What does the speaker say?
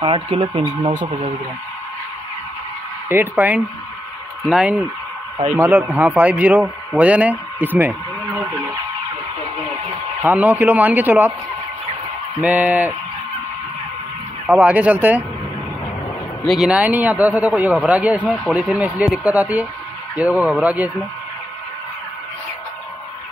8 kilo 950 ग्राम। 8.9 मतलब हाँ 50 वजन है इसमें। हाँ 9 किलो मान के चलो आप। मैं अब आगे चलते हैं। ये गिना है नहीं, यहाँ 10 है। देखो ये घबरा गया इसमें, पॉलीथीन में इसलिए दिक्कत आती है। ये देखो घबरा गया इसमें।